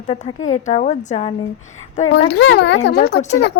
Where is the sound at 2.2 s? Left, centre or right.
Left.